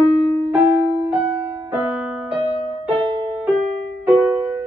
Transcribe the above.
(no speech)